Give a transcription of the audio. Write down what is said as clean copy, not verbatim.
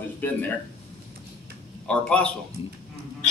Has been there. Our apostle.